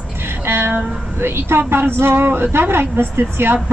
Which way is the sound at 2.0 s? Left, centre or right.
Right.